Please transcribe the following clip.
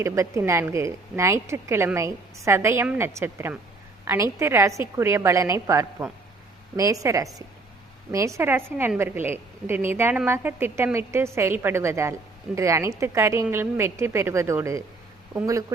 24 ஞாயிற்றுக்கிழமை, சதயம் நட்சத்திரம். அனைத்து ராசிக்குரிய பலனை பார்ப்போம். மேசராசி. மேசராசி நண்பர்களே, இன்று நிதானமாக திட்டமிட்டு செயல்படுவதால் இன்று அனைத்து காரியங்களும் வெற்றி பெறுவதோடு உங்களுக்கு.